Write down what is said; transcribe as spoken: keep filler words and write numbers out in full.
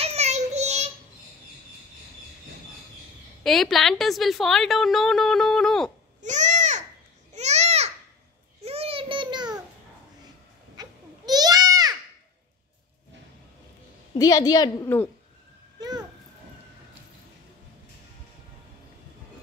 Hey, planters will fall down. No, no, no, no. No, no, no, no, no, no. Dia. Dia, Dia, no. No.